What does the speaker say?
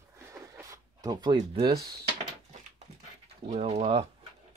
Hopefully this will